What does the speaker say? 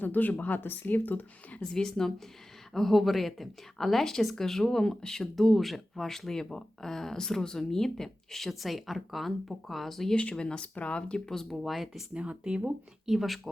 Дуже багато слів тут, звісно, говорити. Але ще скажу вам, що дуже важливо зрозуміти, що цей аркан показує, що ви насправді позбуваєтесь негативу і важкого.